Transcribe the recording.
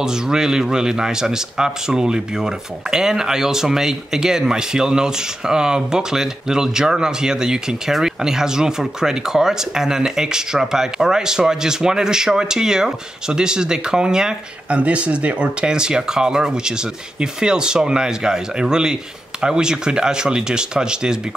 It's really, really nice, and it's absolutely beautiful. And I also make, again, my field notes booklet, little journal here that you can carry, and it has room for credit cards and an extra pack. All right, so I just wanted to show it to you. So this is the Cognac, and this is the Hortensia color, which is, it feels so nice, guys. I wish you could actually just touch this.